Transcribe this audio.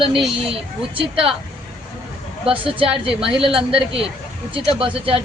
ఈ ఉచిత bus charge మహిళలందరికీ ఉచిత బస్సు ఛార్జీ.